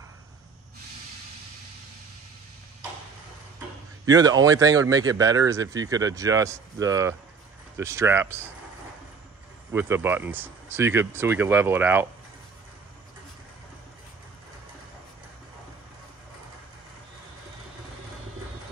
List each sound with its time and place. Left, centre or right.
4.0 s speech: centre
9.7 s speech: centre